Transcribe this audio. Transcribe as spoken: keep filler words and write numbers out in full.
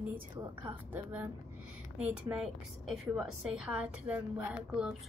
Need to look after them. Need to make, if you want to say hi to them, wear gloves.